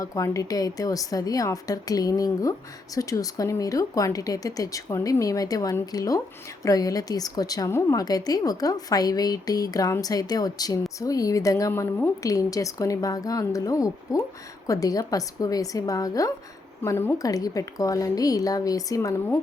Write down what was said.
Quantity అయితే వస్తుంది after cleaning. So చూసుకొని మీరు క్వాంటిటీ అయితే తెచ్చుకోండి. మేమైతే 1 కిలో రొయ్యలు తీసుకొచ్చాము. మాకైతే ఒక 580 గ్రామ్స్ అయితే వచ్చింది. సో ఈ విధంగా మనము క్లీన్ చేసుకొని బాగా అందులో ఉప్పు, కొద్దిగా పసుపు వేసి బాగా మనము కడిగి పెట్టుకోవాలండి. ఇలా వేసి మనము.